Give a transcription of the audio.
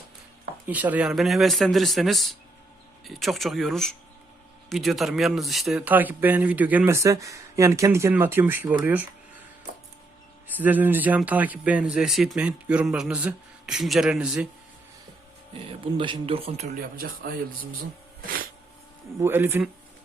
İnşallah yani beni heveslendirirseniz çok çok iyi olur. Video atarım. Yalnız işte takip, beğeni, video gelmezse yani kendi kendime atıyormuş gibi oluyor. Sizlerden ricam takip, beğeninizi eksik etmeyin. Yorumlarınızı, düşüncelerinizi. Bunu da şimdi dört kontrolü yapacak Ay Yıldızımızın. Bu Elif'in.